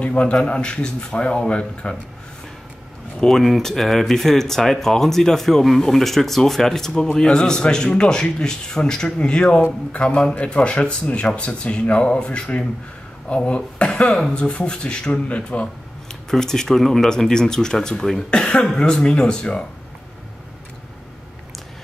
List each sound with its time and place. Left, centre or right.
0.0 s speech: left
3.2 s speech: centre; by 15.7 s left
16.3 s speech: centre